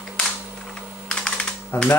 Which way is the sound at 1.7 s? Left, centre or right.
Left.